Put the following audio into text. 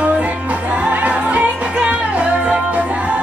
Take me down. Take me down.